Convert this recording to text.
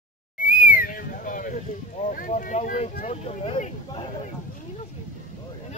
Oh, fuck, I went Tokyo, man.